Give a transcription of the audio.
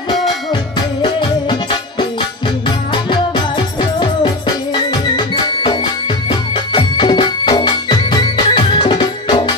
জগতে বেশি ভালোবাসলো কে?